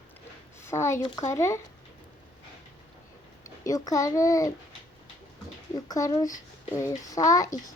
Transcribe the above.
Sağ yukarı yukarı yukarı sağ.